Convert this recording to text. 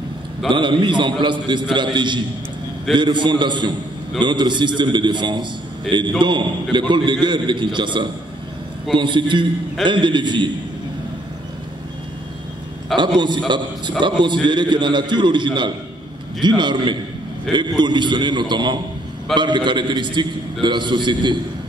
Dans la mise en place des stratégies de refondation de notre système de défense et dont l'école de guerre de Kinshasa constitue un des leviers. A considéré que la nature originale d'une armée est conditionnée notamment par des caractéristiques de la société.